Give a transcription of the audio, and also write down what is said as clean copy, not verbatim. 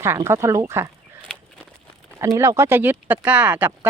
ถางเขาทะลุค่ะ อันนี้เราก็จะยึดตะกร้ากับก